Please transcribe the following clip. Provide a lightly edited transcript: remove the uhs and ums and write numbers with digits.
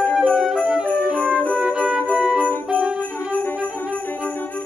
(no speech)